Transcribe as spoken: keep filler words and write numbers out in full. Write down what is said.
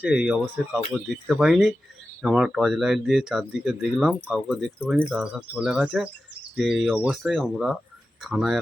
এই অবস্থায় কাউকে দেখতে পাইনি। আমরা টর্চ লাইট দিয়ে চারদিকে দেখলাম, কাউকে দেখতে পাইনি, তারা সব চলে গেছে। যে এই অবস্থায় আমরা থানায়।